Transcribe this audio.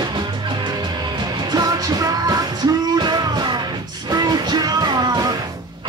Touch my tuna, smooch ya.